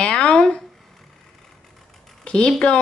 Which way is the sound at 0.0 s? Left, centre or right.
Left.